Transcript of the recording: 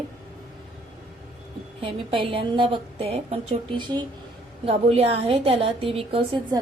हे मी पहिल्यांदा बघते, पण छोटीशी गाबोली आहे त्याला, ती विकसित झाली.